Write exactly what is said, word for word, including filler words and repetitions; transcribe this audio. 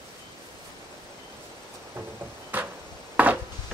(no speech)